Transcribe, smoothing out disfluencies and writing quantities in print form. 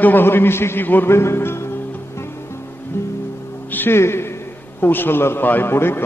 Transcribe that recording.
হরিণী সে কি করবে? সে কৌশল্যার পায়ে পড়ে।